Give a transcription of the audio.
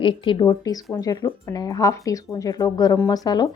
1થી 1.5 teaspoon જેટલું અને half teaspoon જેટલો ગરમ મસાલો.